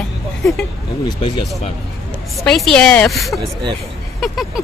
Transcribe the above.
Yangu ni spicy as fuck. Spicy F. SF.